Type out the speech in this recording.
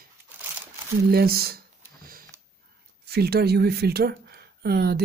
Lens filter, UV filter.